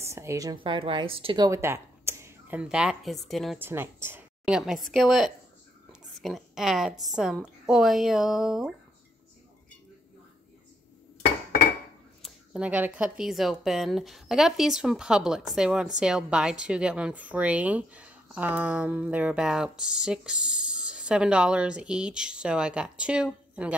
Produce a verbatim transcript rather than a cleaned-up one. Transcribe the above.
Asian fried rice to go with that. And that is dinner tonight. Bring up my skillet. Just gonna add some oil. Then I gotta cut these open. I got these from Publix. They were on sale, buy two, get one free. Um, they're about six, seven dollars each. So I got two and got